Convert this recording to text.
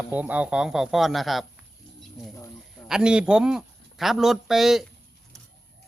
ผมเอาของพ่อพรนะครับ นี่ อันนี้ผมขับรถไป